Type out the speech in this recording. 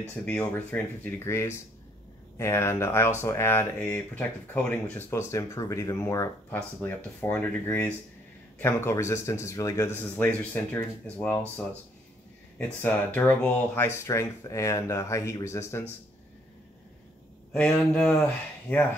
To be over 350 degrees. And I also add a protective coating, which is supposed to improve it even more, possibly up to 400 degrees. Chemical resistance is really good. This is laser sintered as well, so it's durable, high strength, and high heat resistance. And yeah,